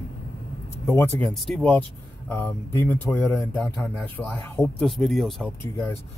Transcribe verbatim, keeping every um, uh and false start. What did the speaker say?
But once again, Steve Welch, um, Beaman Toyota in downtown Nashville. I hope this video has helped you guys.